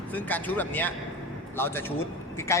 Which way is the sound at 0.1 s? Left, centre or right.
Centre.